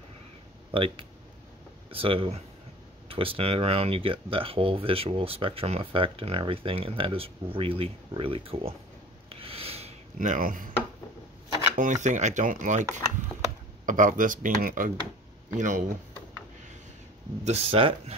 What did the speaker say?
Like, so twisting it around, you get that whole visual spectrum effect and everything, and that is really, really cool. Now, only thing I don't like about this being a, you know, the set.